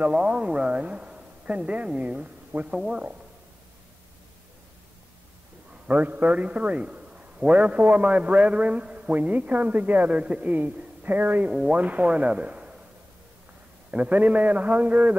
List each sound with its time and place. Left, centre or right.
0.0 s a man's voice: right
2.5 s a man's voice: right
2.9 s a man's voice: right
5.9 s a man's voice: right
7.4 s a man's voice: right
11.5 s a man's voice: right
13.8 s a man's voice: right